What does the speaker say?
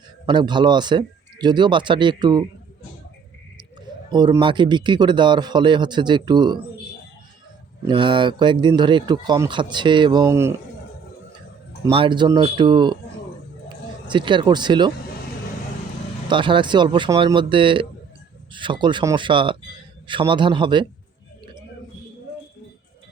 অনেক ভালো আছে। যদিও বাচ্চাটি একটু ওর মাকে বিক্রি করে দেওয়ার ফলে হচ্ছে যে একটু কয়েকদিন ধরে একটু কম খাচ্ছে এবং মায়ের জন্য একটু চিৎকার করছিল। তো আশা রাখছি অল্প সময়ের মধ্যে সকল সমস্যা সমাধান হবে।